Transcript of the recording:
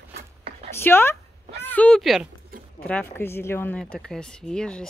Все? Супер! Травка зеленая такая свежая.